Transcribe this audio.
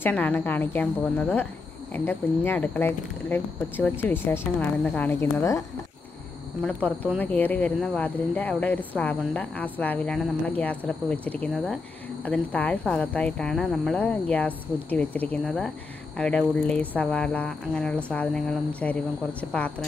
കിച്ചണാണ് കാണിക്കാൻ പോകുന്നത്. എന്റെ കുഞ്ഞ് അടുക്കളയിലെ കൊച്ചു കൊച്ചു വിശേഷങ്ങളാണ് ഇന്ന് കാണിക്കുന്നത്. നമ്മൾ പുറത്തുനിന്ന് കയറി വരുന്ന വാതിലിന്റെ അവിടെ ഒരു സ്ലാബുണ്ട്. ആ സ്ലാബിലാണ് നമ്മൾ ഗ്യാസ് അടുപ്പ് വെച്ചിരിക്കുന്നത്. അതിന്റെ താഴ്ഭാഗത്തായിട്ടാണ് നമ്മൾ ഗ്യാസ് കുറ്റി വെച്ചിരിക്കുന്നത്. അവിടെ ഉള്ളി, സവാള അങ്ങനെയുള്ള സാധനങ്ങളും ചരുവും കുറച്ച് പാത്രം.